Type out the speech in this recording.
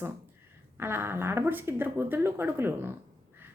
అలా ఆడపడుచుకి ఇద్దరు కూతుళ్ళు కొడుకులును.